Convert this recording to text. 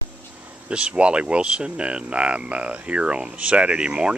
This is Wally Wilson, and I'm here on a Saturday morning.